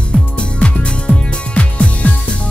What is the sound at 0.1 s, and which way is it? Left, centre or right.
Music, left.